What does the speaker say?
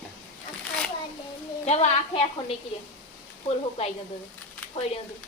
જવા આખે આખો નીકળ્યો, ફૂલ હુકાઈ ગયું હતું, ફોડ્યું હતું.